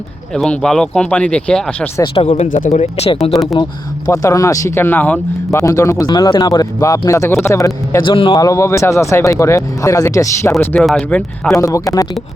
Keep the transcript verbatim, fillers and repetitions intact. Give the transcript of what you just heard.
এবং ভালো কোম্পানি দেখে আসার চেষ্টা করবেন, যাতে করে এসে কোনো ধরনের কোনো প্রতারণার শিকার না হন বা কোনো ধরনের কোনো ঝামেলাতে না পড়ে বা আপনি যাতে করে পারেন। এজন্য ভালোভাবে যাচাই বাছাই করে হাতের কাজ এটা করে আসবেন। আপনি অন্ততপক্ষে।